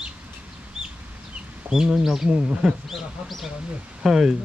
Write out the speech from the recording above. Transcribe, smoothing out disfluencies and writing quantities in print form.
こんなに鳴くもん。はい。